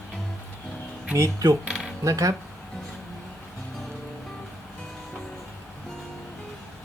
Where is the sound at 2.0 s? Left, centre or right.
Right.